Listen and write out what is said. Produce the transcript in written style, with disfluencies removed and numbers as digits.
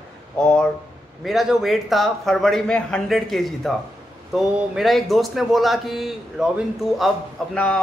और मेरा जो वेट था फरवरी में 100 kg था। तो मेरा एक दोस्त ने बोला कि रॉबिन तू अब अपना